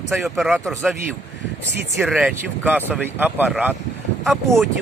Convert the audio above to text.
Цей оператор завів всі ці речі в касовий апарат, а потім.